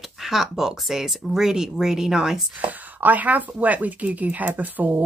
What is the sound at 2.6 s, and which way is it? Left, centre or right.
Speech, right.